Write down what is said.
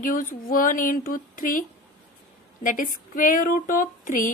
Gives 1 into 3, that is square root of 3.